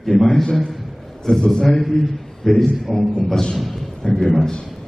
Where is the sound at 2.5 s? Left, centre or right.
Centre.